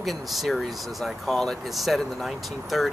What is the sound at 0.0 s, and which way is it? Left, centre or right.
Speech, centre.